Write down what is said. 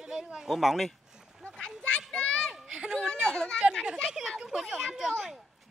Ôm bóng đi. Nó cắn rách đấy. Nó muốn nhỏ lông chân. Nó muốn nhỏ lông chân.